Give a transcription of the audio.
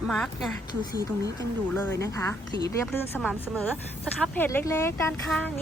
Mark เนี่ย QC ตรงนี้ยังอยู่เลยนะคะ สีเรียบลื่นสม่ำเสมอ scuff plate เล็กๆ ด้านข้าง